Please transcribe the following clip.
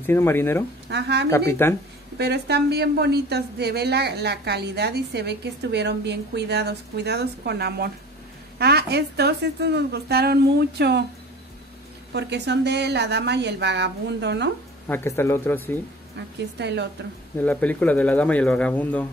¿Sí, no, marinero? Ajá, miren. Capitán. Pero están bien bonitos, se ve la calidad y se ve que estuvieron bien cuidados, cuidados con amor. Ah, estos nos gustaron mucho, porque son de La Dama y el Vagabundo, ¿no? Aquí está el otro, sí. Aquí está el otro. De la película de La Dama y el Vagabundo.